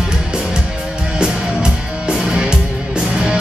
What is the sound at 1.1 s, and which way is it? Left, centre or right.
Music, centre.